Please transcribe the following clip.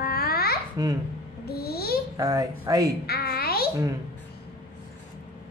R D I I. I.